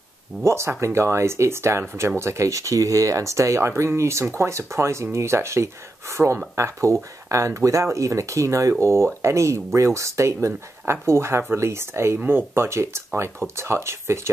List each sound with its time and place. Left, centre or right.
0.4 s speech: right
12.2 s speech: right